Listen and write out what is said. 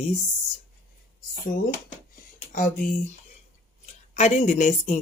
So I'll be adding the next